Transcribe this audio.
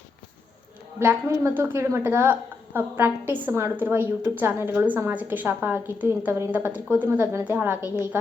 Blackmail ಮತ್ತು ಕೀಳುಮಟ್ಟದ practice ಮಾಡುತ್ತಿರುವ YouTube ಚಾನೆಲ್ಗಳು ಸಮಾಜಕ್ಕೆ ಶಾಪ ಆಗಿದ್ದು, ಇಂಥವರಿಂದ ಪತ್ರಿಕೋದ್ಯಮದ ಘನತೆ ಹಾಳಾಗಿದೆ.